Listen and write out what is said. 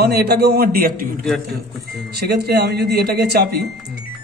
মানে এটাকেও আমার ডিঅ্যাক্টিভেট করতে হবে। সেক্ষেত্রে আমি যদি এটাকে চাপি।